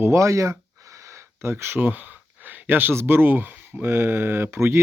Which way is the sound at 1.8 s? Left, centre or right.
Right.